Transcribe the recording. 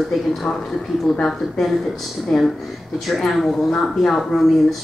That they can talk to the people about the benefits to them, that your animal will not be out roaming in the